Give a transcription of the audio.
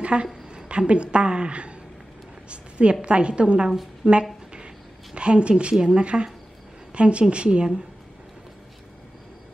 คะทำเป็นตา เสียบใส่ที่ตรงเราแม็ก แทงเฉียงๆนะคะ แทงเฉียงๆ